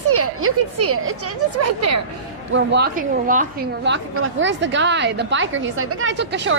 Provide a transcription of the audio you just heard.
See it. You can see it. It's right there. We're walking, we're walking, we're walking. We're like, where's the guy? The biker. He's like, the guy took a short.